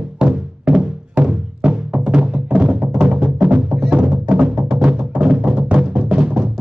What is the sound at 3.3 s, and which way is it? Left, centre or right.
Music, right.